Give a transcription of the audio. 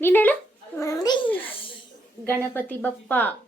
ನೀನು ಹೇಳು. Ganapati Bappa.